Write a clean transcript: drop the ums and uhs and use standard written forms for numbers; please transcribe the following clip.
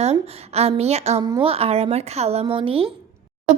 আমি, আম্মু আর আমার খালামণি।